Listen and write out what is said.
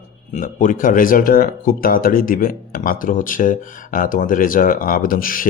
পরীক্ষার রেজাল্টটা খুব তাড়াতাড়ি দিবে, মাত্র হচ্ছে তোমাদের আবেদন।